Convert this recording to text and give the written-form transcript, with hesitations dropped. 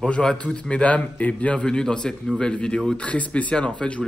Bonjour à toutes mesdames et bienvenue dans cette nouvelle vidéo très spéciale. En fait, je voulais